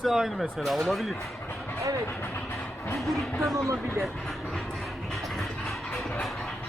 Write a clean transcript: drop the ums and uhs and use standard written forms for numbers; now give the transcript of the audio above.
Aynı mesela olabilir. Evet. Bu gruptan olabilir.